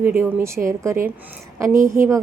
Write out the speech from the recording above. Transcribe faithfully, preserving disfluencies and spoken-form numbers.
Video मी share करेन. आणि ही बघा.